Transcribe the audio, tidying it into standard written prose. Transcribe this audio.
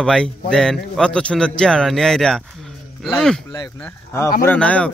ভাই দেন অত সুন্দর চেহারা নিয়ে আইরা। হ্যাঁ, পুরা নায়ক।